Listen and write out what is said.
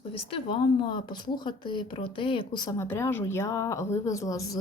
Повісти вам, послухати про те, яку саме пряжу я вивезла з